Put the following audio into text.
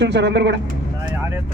Sir అందరూ కూడా.